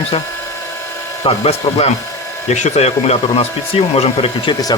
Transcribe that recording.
Так, без проблем. Якщо цей акумулятор у нас підсів, можемо переключитися.